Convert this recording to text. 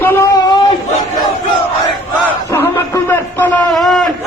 Kalai, Shah মখদুমের Kalai.